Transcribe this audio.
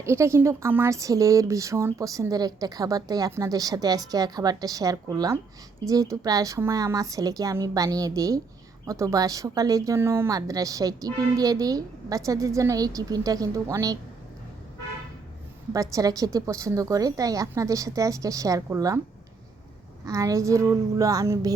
এটা কিন্তু আমার ছেলের ভীষণ পছন্দের একটা খাবার, তাই আপনাদের সাথে আজকে খাবারটা শেয়ার করলাম। যেহেতু প্রায় সময় আমার ছেলেকে আমি বানিয়ে দিই অথবা সকালের জন্য মাদ্রাসায় টিফিন দিয়ে দিই, বাচ্চাদের জন্য এই টিফিনটা কিন্তু অনেক বাচ্চারা খেতে পছন্দ করে, তাই আপনাদের সাথে আজকে শেয়ার করলাম। আর এই যে রোলগুলো আমি